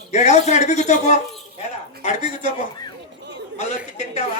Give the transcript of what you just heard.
ఏడు అవసరం అడిపి కూర్చోపో, అడిపి కూర్చోపో. మళ్ళీ వచ్చి తింటావా?